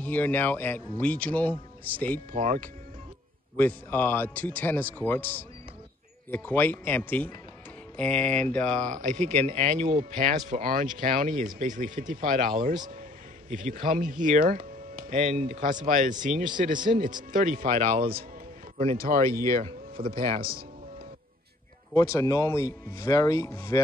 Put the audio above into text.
Here now at Regional State Park with two tennis courts. They're quite empty. And I think an annual pass for Orange County is basically $55. If you come here and classify as a senior citizen, it's $35 for an entire year for the pass. Courts are normally very, very